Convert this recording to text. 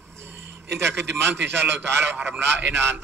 Intaa kadib, maanta insha Allahu tacala waxaan rabnaa inaan.